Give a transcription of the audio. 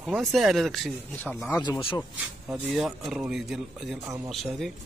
ما ساهل هذاك الشيء ان شاء الله. هانتوما شوف، هذه هي ال relais ديال en marche هذه.